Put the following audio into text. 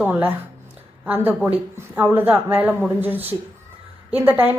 அந்த பொடி. அவ்வளோதான், வேலை முடிஞ்சிருச்சு. இந்த டைம்.